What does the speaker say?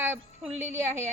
फुललेली आहे.